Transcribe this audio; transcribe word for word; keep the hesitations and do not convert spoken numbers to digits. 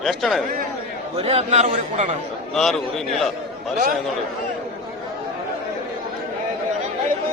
ಎಷ್ಟಣ್ಣ ಇದು? ಬರೀ ಹದಿನಾರುವರೆ ಕೊಡೋಣ. ಹದಿನಾರು ಊರಿ ನೀಲ, ಭಾರಿ ಚೆನ್ನಾಗಿದೆ ನೋಡಿ.